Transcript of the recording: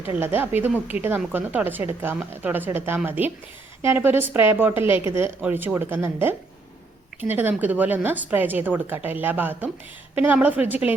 ഉള്ളത്. അപ്പോൾ ഇത് മുക്കിയിട്ട് നമുക്കൊന്ന് തുടച്ചെടുത്താൽ മതി. ഞാനിപ്പോൾ ഒരു സ്പ്രേ ബോട്ടിലേക്ക് ഇത് ഒഴിച്ചു കൊടുക്കുന്നുണ്ട്. എന്നിട്ട് നമുക്കിതുപോലെ ഒന്ന് സ്പ്രേ ചെയ്ത് കൊടുക്കാം കേട്ടോ എല്ലാ ഭാഗത്തും. പിന്നെ നമ്മൾ ഫ്രിഡ്ജ് ക്ലീൻ